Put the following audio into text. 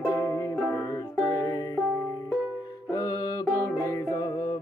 Redeemer's pray. The glories of